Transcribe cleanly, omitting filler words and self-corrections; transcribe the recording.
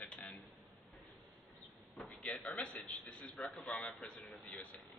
And we get our message. This is Barack Obama, President of the USA.